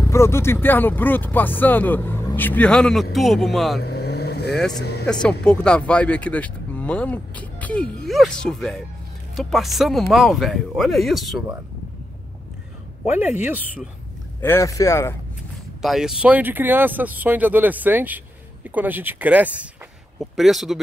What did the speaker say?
Produto interno bruto passando, espirrando no turbo, mano. Essa é um pouco da vibe aqui da... Mano, que que é isso, velho? Tô passando mal, velho. Olha isso, mano. Olha isso. É, fera. Tá aí. Sonho de criança, sonho de adolescente. E quando a gente cresce, o preço do